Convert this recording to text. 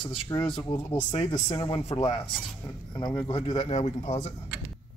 So the screws, we'll save the center one for last. And I'm going to go ahead and do that now. We can pause it.